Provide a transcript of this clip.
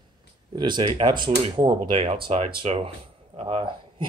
It is a absolutely horrible day outside, so.